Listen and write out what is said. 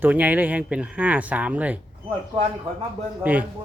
ตัวใหญ่เลยแฮงเป็น53เลย งวดก่อนข่อยมาเบิ่ง นี่